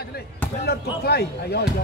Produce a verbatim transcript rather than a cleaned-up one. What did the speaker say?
លេលត់គប់ខ្លីអាយយ។